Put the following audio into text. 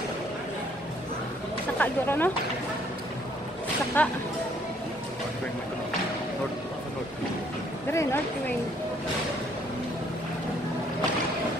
Saka guro no? Saka. North wing man ito, no? North, north. Dire, North Wing.